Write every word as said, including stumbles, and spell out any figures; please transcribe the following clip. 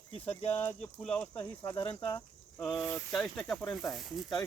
की सध्या जे फुल अवस्था ही साधारणतः चाळीस टक्क्यापर्यंत आहे. ही चाळीस.